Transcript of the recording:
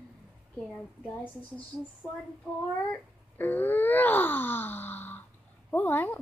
Okay, now guys, this is the fun part. Oh, I went.